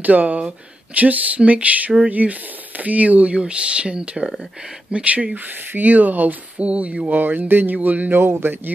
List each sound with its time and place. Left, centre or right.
0.0 s speech: right
3.3 s speech: right
6.6 s speech: right
7.1 s speech: right
8.1 s speech: right